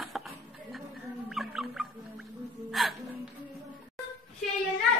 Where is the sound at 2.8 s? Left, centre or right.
Centre.